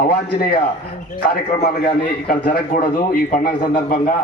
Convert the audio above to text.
అవాంఛనీయ కార్యక్రమాలు కానీ ఇక్కడ జరగకూడదు. ఈ పండుగ సందర్భంగా.